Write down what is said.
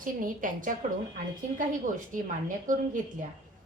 त्यांच्याकडून आणखीन काही गोष्टी मान्य करून घेतल्या.